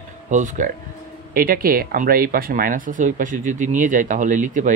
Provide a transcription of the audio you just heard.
Whole square. এটাকে আমরা এই পাশে মাইনাস আছে, ওই পাশে যদি নিয়ে যাই, তাহলে লিখতে পারি।